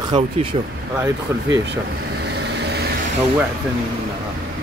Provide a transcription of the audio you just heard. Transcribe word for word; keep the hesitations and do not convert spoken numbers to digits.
خاوتي شوف راه يدخل فيه، شوف هو واحد ثاني منا.